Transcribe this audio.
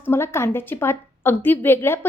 तुम्हाला कांद्याची पात अगदी वेगळ्या.